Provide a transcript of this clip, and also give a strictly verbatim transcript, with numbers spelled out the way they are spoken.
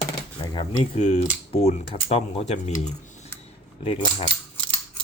นะครับ นี่คือปูน custom เขาจะมี เลขรหัส